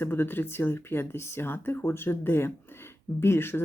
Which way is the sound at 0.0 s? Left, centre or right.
Left.